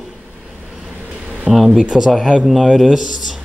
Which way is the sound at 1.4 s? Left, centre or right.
Centre.